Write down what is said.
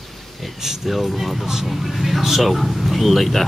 It's still rather soft. So, later.